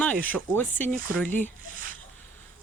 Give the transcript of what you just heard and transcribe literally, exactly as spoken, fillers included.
Знаю, що осінню кролі.